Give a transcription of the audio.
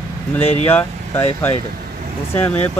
Malaria, typhoid, उससे हमें।